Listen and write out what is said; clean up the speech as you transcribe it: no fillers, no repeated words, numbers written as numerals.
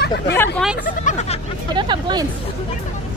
Do you have coins? I don't have coins.